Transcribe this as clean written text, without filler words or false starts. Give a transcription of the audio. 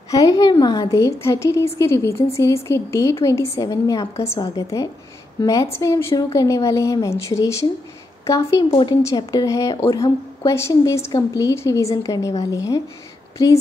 हर हर Mahadev. 30 days के revision series के day 27 में आपका स्वागत है। मैथ्स में हम शुरू करने वाले हैं मेंसुरेशन। काफ़ी इंपॉर्टेंट चैप्टर है और हम question based complete revision करने वाले हैं। प्लीज़।